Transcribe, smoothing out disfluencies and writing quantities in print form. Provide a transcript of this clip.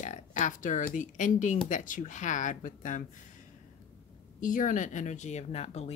After the ending that you had with them, you're in an energy of not believing.